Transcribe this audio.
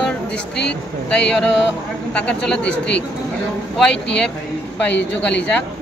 District tai oro Takarjala district YTF bai jogalijak.